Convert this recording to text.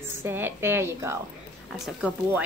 Sit. There you go. That's a good boy.